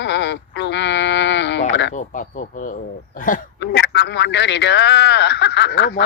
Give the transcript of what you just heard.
กลุ่ม ปาดโทษ ปาดโทษ เออ อยากมักม่วนเด้อนี่เด้อ โอ้ หมอ